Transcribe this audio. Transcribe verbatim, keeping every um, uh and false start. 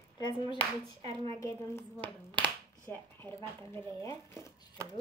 Teraz może być Armagedon z wodą. Się herbata wyleje. Szczuru.